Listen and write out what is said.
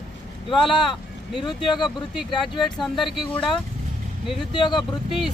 ఇవాళ నిరుద్యోగ భృతి గ్రాడ్యుయేట్స్ అందరికీ కూడా నిరుద్యోగ భృతి.